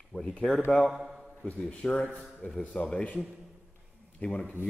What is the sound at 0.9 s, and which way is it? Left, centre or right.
Speech, centre.